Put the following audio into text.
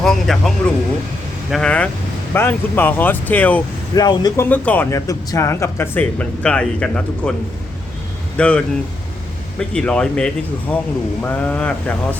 ห้องจากห้องหรูนะฮะบ้านคุณหมอโฮสเทลเรานึกว่าเมื่อก่อนเนี่ยตึกช้างกับเกษตรมันไกลกันนะทุกคน เดิน ไม่กี่ร้อยเมตรนี่คือห้องหรูมากแต่ฮอส